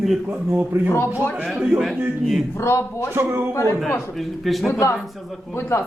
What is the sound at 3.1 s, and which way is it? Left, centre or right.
Speech, right.